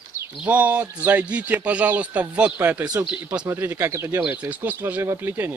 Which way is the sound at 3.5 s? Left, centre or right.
Right.